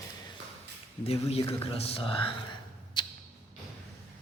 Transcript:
Диви, яка краса.